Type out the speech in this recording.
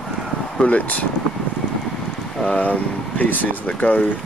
bullet pieces that go